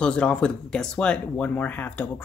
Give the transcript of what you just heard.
Close it off with, guess what? One more half double